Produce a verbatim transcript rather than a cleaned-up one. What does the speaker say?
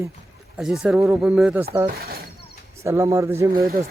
अशी सर्व रोपं मिळत असतात, सल्ला मार्गदर्शन मिळत असतात.